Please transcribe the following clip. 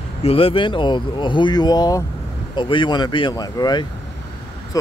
you live in or who you are or where you want to be in life, all right? So.